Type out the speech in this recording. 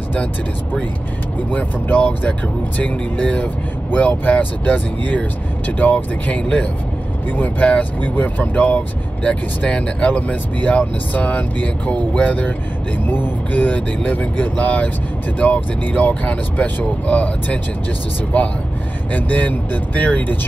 Done to this breed. We went from dogs that could routinely live well past a dozen years to dogs that can't live. We went from dogs that could stand the elements, be out in the sun, be in cold weather, they move good, they live in good lives, to dogs that need all kind of special attention just to survive. And then the theory that